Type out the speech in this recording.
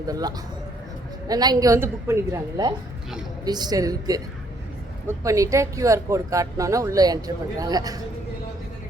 இதெல்லாம் ஏன்னா இங்கே வந்து புக் பண்ணிக்கிறாங்கல்ல, ரிஜிஸ்டர் இருக்குது. புக் பண்ணிவிட்டு QR கோடு காட்டினோன்னா உள்ளே என்ட்ரு பண்ணுறாங்க.